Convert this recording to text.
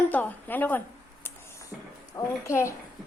ต่อนะทุกคน โอเค